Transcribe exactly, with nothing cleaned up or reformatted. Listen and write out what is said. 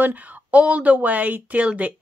all the way till the